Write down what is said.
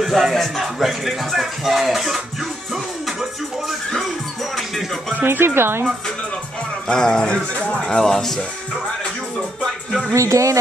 Can you keep going? I lost it. Regain.